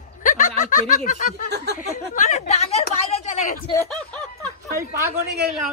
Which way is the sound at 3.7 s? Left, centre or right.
Centre.